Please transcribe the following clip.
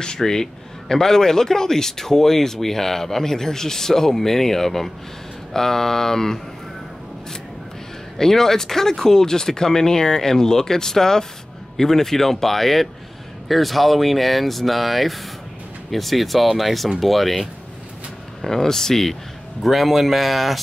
Street. And by the way, look at all these toys we have. I mean, there's just so many of them. And you know, it's kind of cool just to come in here and look at stuff, even if you don't buy it. Here's Halloween Ends knife. You can see it's all nice and bloody. Now, let's see. Gremlin mask.